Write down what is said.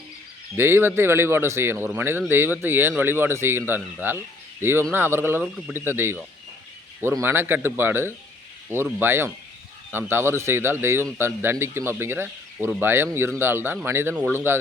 தெய்வத்தை வழிபாடு செய்யணும். ஒரு மனிதன் தெய்வத்தை ஏன் வழிபாடு செய்கின்றான் என்றால், தெய்வம்னா அவர்களுக்கு பிடித்த தெய்வம். ஒரு மனக்கட்டுப்பாடு, ஒரு பயம், நாம் தவறு செய்தால் தெய்வம் தண்டிக்கும் அப்படிங்கிற ஒரு பயம் இருந்தால்தான் மனிதன் ஒழுங்காக.